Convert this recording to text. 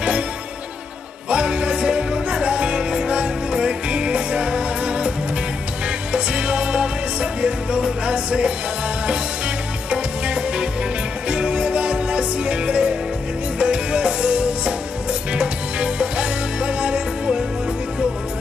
Va cayendo una lágrima en tu mejilla, si no la ves abierto la secará. Quiero llevarla siempre en mis recuerdos para apagar el fuego en mi corazón.